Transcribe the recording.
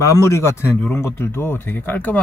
마무리 같은 이런 것들도 되게 깔끔하게.